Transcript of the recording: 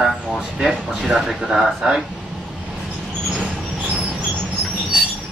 タンを押してお知らせください。